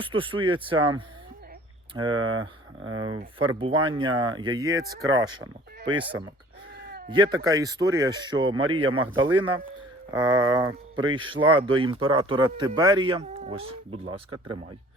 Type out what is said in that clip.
Стосується фарбування яєць, крашанок, писанок. Є така історія, що Марія Магдалина прийшла до імператора Тиберія. Ось, будь ласка, тримай.